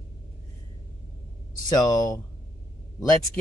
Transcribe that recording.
So let's get